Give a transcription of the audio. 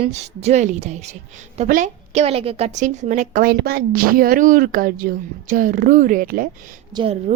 જોઈ લીધા છે. તો ભલે કેવા લાગે કટ સીન્સ, મને કમેન્ટમાં જરૂર કરજો, જરૂર એટલે જરૂર.